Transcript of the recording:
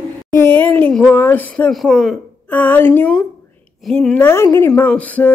E ele gosta com alho, vinagre balsâmico.